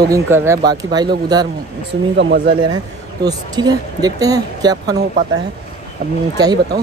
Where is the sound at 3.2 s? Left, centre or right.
Centre.